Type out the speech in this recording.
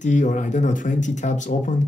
or I don't know, 20 tabs open.